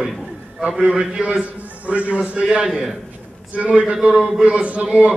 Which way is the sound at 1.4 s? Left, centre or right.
Right.